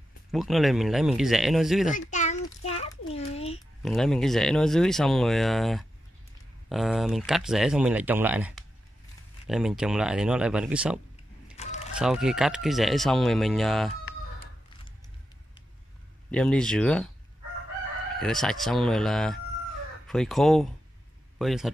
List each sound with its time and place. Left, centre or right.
0.3 s speech: centre
2.0 s a sound: left
3.8 s speech: centre
11.5 s a sound: centre
12.0 s speech: centre
16.3 s speech: centre
18.2 s speech: centre